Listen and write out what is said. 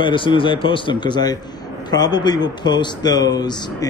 As soon as I post them, because I probably will post those.